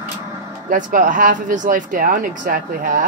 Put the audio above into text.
That's about half of his life down, exactly half.